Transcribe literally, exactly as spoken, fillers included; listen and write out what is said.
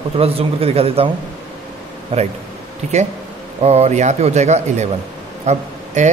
थोड़ा सा जूम करके दिखा देता हूँ, राइट, ठीक है। और यहाँ पे हो जाएगा इलेवन। अब।